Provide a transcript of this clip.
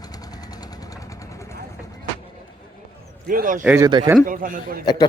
এই যে দেখেন একটা।